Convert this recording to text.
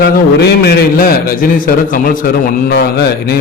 ஒரே மேடையில் ரஜினி சாரும் கமல் சாரும் ஒன்றாக இணைய.